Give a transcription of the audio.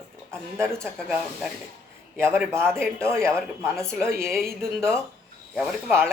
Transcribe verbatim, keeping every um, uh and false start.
అందరూ చక్కగా ఉండండి. ఎవరి బాధ ఏంటో, ఎవరి మనసులో ఏ ఇది ఉందో ఎవరికి వాళ్ళ.